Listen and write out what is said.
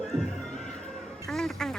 강릉 닭강정.